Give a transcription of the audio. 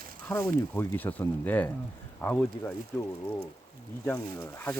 할아버님이 거기 계셨었는데 아버지가 이쪽으로 이장을 하셨.